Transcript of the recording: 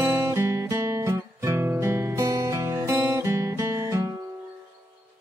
(no speech)